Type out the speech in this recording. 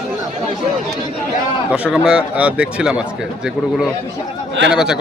দর্শক, আমরা দেখছিলাম আজকে যে গরুগুলো কেনা বেচা।